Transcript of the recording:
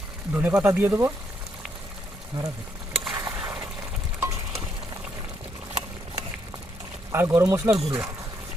ধনে পাতা দিয়ে দেবো, আর গরম মশলার গুঁড়ো।